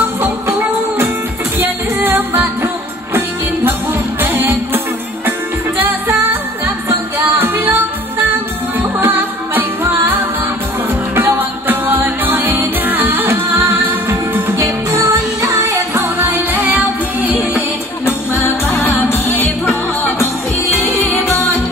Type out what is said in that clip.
ของกู อย่าลืมบ้านทุ่งที่กินผักบุ้งแต่กู เจอสาวงามทรงอย่าไปลงตามหัวไปคว้ามา ระวังตัวหน่อยนะ เก็บเงินได้เท่าไรแล้วพี่ ลุงมาป้ามีพ่อของพี่บน